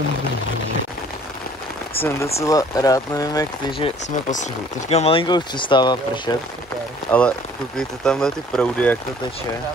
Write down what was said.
Jsem docela rád, nevím jak ty, že jsme po střechu. Teďka malinko už přestává pršet, ale koukejte tam na ty proudy, jak to teče.